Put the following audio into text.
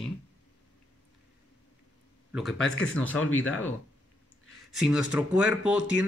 Lo que pasa es que se nos ha olvidado. Si nuestro cuerpo tiene